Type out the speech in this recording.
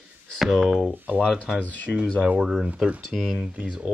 So a lot of times the shoes I order in 13, these